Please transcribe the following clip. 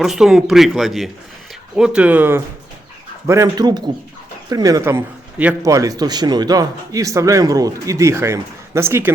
Простому прикладі. От беремо трубку, примерно там як палець товщиною, да, і вставляємо в рот, і дихаємо. Наскільки